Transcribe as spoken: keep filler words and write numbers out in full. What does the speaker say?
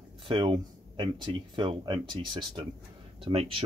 Fill, empty, fill, empty system to make sure.